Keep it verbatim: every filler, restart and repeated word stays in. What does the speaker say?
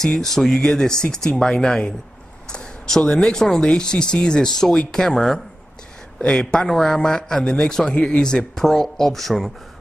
So you get the sixteen by nine. So the next one on the H T C is a Zoe camera, a panorama, and the next one here is a pro option.